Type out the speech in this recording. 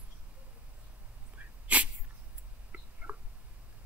(no speech)